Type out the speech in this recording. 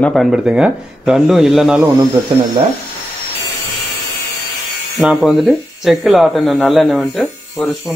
பயன்படுத்துங்க. ரெண்டும் இல்லைனாலும் ஒன்றும் பிரச்சனை இல்லை. நான் இப்போ வந்துட்டு செக்கில் ஆட்டின நல்லெண்ணெய் வந்துட்டு ஒரு ஸ்பூன்.